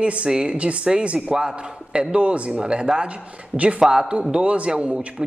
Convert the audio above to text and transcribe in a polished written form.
de 6 e 4 é 12, não é verdade? De fato, 12 é um múltiplo